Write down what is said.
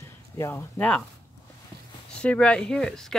Y'all. Now, see right here, it's got